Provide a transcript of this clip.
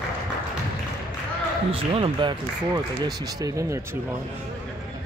He's running back and forth. I guess he stayed in there too long.